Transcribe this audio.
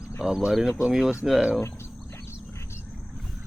Haba rin ang pamiwas nila, eh, oh.